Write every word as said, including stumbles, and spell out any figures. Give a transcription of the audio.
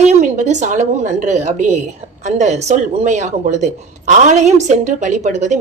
ஆலயம் என்பது சாலவும் நன்று அப்படி அந்த சொல் உண்மையாகும் பொழுது ஆலயம் சென்று வழிபடுவது.